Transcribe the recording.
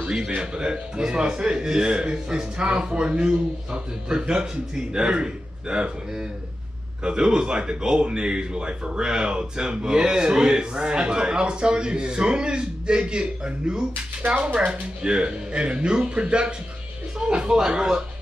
Revamp of that. That's what I said. It's time for a new production team. Definitely. Period. Definitely. Yeah. Cause it was like the golden age with like Pharrell, Timbo, Swizz. Right. Like, I was telling you, soon as they get a new style of rapping and a new production, it's over. I feel like